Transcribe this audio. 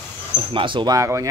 Mã số 3 các bác nhé.